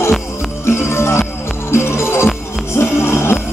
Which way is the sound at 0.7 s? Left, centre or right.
Left.